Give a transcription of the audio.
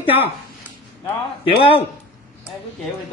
Cho. Đó. Chịu không? Em cứ chịu thì.